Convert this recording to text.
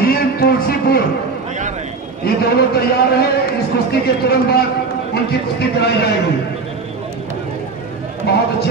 तुलसीपुर, ये दोनों तैयार रहे। इस कुश्ती के तुरंत बाद उनकी कुश्ती कराई जाएगी। बहुत अच्छे।